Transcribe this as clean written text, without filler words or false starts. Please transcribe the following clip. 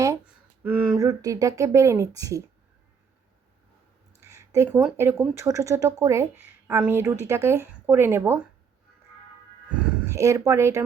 রুটিটাকে বেলে নিচ্ছি। দেখুন, এরকম ছোট ছোট করে আমি রুটিটাকে করে নেব। এরপরে এটার